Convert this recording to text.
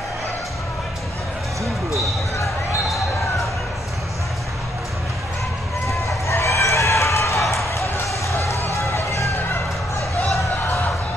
Two blue.